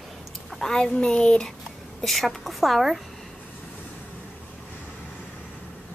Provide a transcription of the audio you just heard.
I've made this tropical flower.